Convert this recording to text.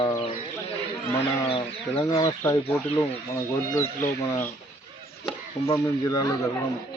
మన తెలంగాణ స్థాయి పోటీలు మన గోల్డ్లో మన కుమ్రంభీం జిల్లాలో జరగడం.